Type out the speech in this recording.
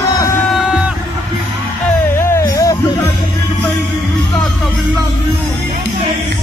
You guys have been amazing. Lusaka, we love you.